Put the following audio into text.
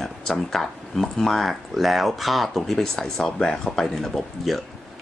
จำกัดมาก ๆ แล้วพลาดตรงที่ไปใส่ซอฟต์แวร์เข้าไปในระบบเยอะ